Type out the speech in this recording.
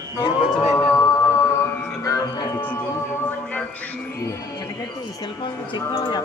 ఈ శిల్పం.